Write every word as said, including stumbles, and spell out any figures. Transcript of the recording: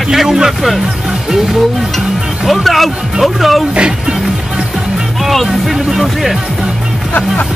Kijk eens even. Oh, oh nou, oh nou. Oh, die vinger doet wel zeer.